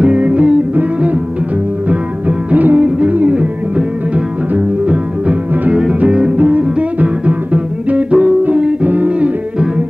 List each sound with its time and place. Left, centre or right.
0.0 s music: right